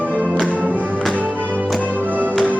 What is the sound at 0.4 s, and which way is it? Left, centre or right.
Music, right.